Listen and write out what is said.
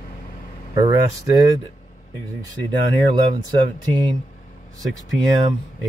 Arrested, as you can see down here, 11:17, 6 p.m.,